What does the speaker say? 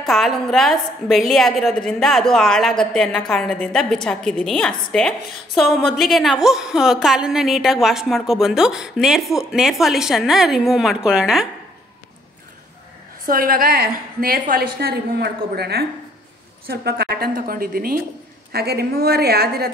ಕಾಲುಂಗುರ ಬೆಳ್ಳಿ ಆಗಿರೋದ್ರಿಂದ ಅದು ಹಾಳಾಗತ್ತೆ ಅನ್ನೋ ಕಾರಣದಿಂದ ಬಿಚ್ಚಾಕಿದ್ದೀನಿ ಅಷ್ಟೇ. ಸೊ ಮೊದಲಿಗೆ ನಾವು ಕಾಲನ್ನು ನೀಟಾಗಿ ವಾಶ್ ಮಾಡ್ಕೊಬಂದು ನೇರ್ ಪಾಲಿಷನ್ನು ರಿಮೂವ್ ಮಾಡ್ಕೊಳ್ಳೋಣ. ಸೊ ಇವಾಗ ನೇರ್ ಪಾಲಿಷ್ನ ರಿಮೂವ್ ಮಾಡ್ಕೊಬಿಡೋಣ. ಸ್ವಲ್ಪ ಕಾಟನ್ ತಗೊಂಡಿದ್ದೀನಿ, ಹಾಗೆ ರಿಮೂವರ್ ಯಾವ್ದಿರತ್ತೆ.